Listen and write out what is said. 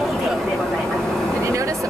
Did you notice?